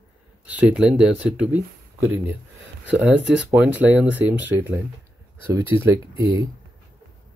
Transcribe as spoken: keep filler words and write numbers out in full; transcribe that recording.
straight line, they are said to be collinear. So as these points lie on the same straight line, so which is like A,